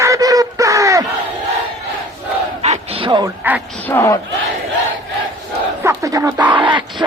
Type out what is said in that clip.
বিরুদ্ধে action, action, ছাত্র জনতার অ্যাকশন।